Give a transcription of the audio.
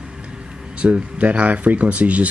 So that high frequency is just